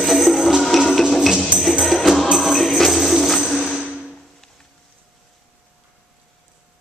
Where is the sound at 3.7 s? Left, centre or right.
Right.